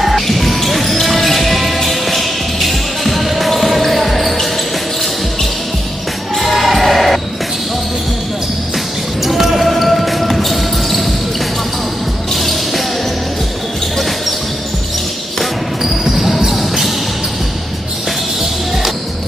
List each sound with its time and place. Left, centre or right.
0.0 s music: centre
6.3 s basketball bounce: centre
9.2 s basketball bounce: centre
12.4 s basketball bounce: centre
15.8 s basketball bounce: centre